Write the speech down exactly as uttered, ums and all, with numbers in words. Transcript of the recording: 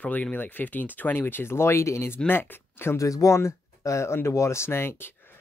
probably gonna be like fifteen to twenty, which is Lloyd in his mech. Comes with one uh, underwater snake.